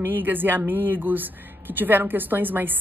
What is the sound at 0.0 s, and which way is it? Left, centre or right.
Speech, right.